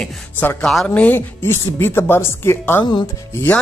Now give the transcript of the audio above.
सरकार ने इस वित्त वर्ष के अंत या